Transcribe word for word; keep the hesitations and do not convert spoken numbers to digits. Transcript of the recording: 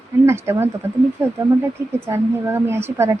आणि नाश्ता बनवतो पण मी ठेवतो. म्हटलं ठीक आहे, चालेल. हे बघा, मी अशी पराठे.